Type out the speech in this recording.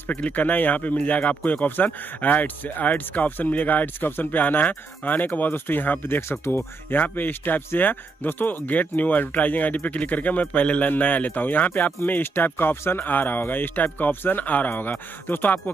पे क्लिक करना है। यहाँ पे मिल जाएगा आपको एक option ads, ads का ऑप्शन मिलेगा। एड्स के ऑप्शन पे आना है। आने के बाद दोस्तों यहाँ पे देख सकते हो, यहाँ पे इस टाइप से है दोस्तों। Get new advertising ID पे क्लिक करके मैं पहले नया लेता हूँ। यहाँ पे आप में इस टाइप का ऑप्शन आ रहा होगा, इस टाइप का ऑप्शन आ रहा होगा। दोस्तों आपको।